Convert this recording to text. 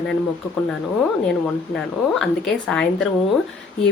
మొక్కుకున్నాను, నేను ఉంటున్నాను. అందుకే సాయంత్రం ఈ